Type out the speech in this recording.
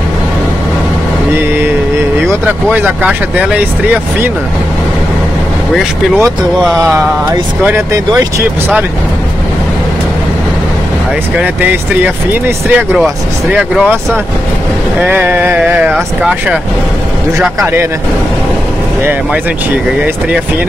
E outra coisa, a caixa dela é estria fina. O eixo piloto, a Scania tem dois tipos, sabe? A Scania tem estria fina e estria grossa. Estria grossa é as caixas do jacaré, né? É mais antiga. E a estria fina.